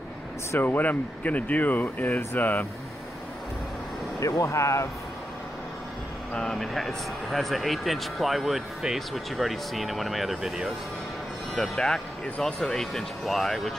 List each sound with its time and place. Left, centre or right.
0.6 s speech: left
4.2 s speech: left
6.3 s speech: centre
11.5 s speech: centre